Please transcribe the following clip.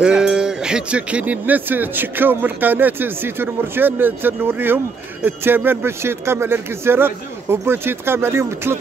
حيت كاينين الناس تشكاو من قناة الزيتون مرجان، تنوريهم الثمن باش يتقام على الجزاره وباش يتقام عليهم.